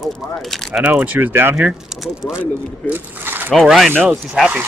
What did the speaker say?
Oh my. I know, when she was down here. I hope Ryan doesn't get pissed. Oh, Ryan knows. He's happy.